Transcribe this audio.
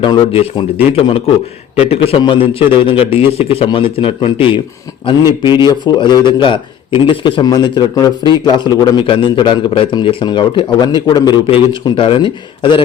Download చేసుకోండి. దీంట్లో మనకు టెట్కి సంబంధించి, అదేవిధంగా డిఎస్సికి సంబంధించినటువంటి అన్ని పీడిఎఫ్, అదేవిధంగా ఇంగ్లీష్కి సంబంధించినటువంటి ఫ్రీ క్లాసులు కూడా మీకు అందించడానికి ప్రయత్నం చేస్తాను. కాబట్టి అవన్నీ కూడా మీరు ఉపయోగించుకుంటారని, అదే.